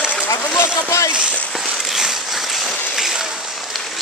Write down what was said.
Have a look, a bike.